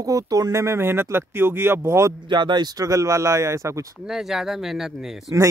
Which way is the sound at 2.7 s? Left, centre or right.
Right.